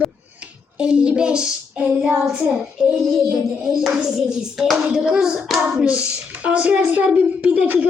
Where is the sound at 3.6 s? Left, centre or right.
Centre.